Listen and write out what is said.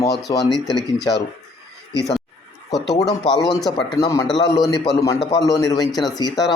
మహోత్సవాన్ని తిలకించారు. ఈ కొత్తగూడెం, పాల్వంచ పట్టణం మండలాల్లోని పలు మండపాల్లో నిర్వహించిన సీతారామ.